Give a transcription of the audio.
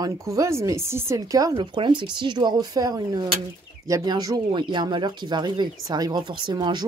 Une couveuse, mais si c'est le cas, le problème c'est que si je dois refaire une... Il y a bien un jour où il y a un malheur qui va arriver. Ça arrivera forcément un jour.